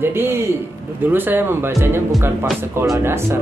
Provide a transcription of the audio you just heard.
Jadi dulu saya membacanya bukan pas sekolah dasar.